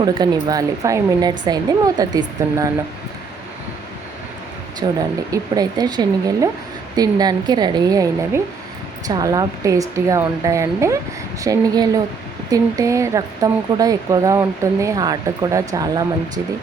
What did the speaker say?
ఉడకనివ్వాలి. 5 మినిట్స్ అయింది, మూత తీస్తున్నాను. చూడండి, ఇప్పుడైతే శనగలు తినడానికి రెడీ అయినవి. చాలా టేస్టీగా ఉంటాయండి. శనగలు తింటే రక్తం కూడా ఎక్కువగా ఉంటుంది, హార్ట్ కూడా చాలా మంచిది.